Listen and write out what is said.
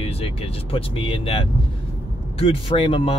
Music. It just puts me in that good frame of mind.